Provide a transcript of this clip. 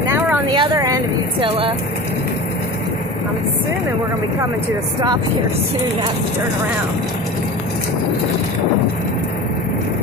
Now we're on the other end of Utila. I'm assuming we're going to be coming to a stop here soon. Have to turn around.